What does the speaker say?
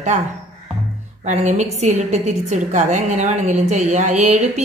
കേട്ടാ. വേണമെങ്കിൽ മിക്സിയിലിട്ട് തിരിച്ചെടുക്കാതെ എങ്ങനെ വേണമെങ്കിലും ചെയ്യാം. 7.